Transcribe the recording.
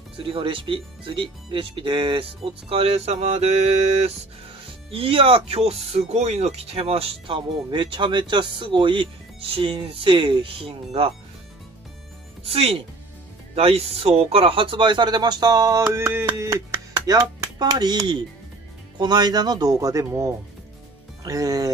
釣りのレシピ、釣りレシピです。お疲れ様です。いやー、今日すごいの来てました。もうめちゃめちゃすごい新製品が、ついにダイソーから発売されてました。やっぱり、この間の動画でも、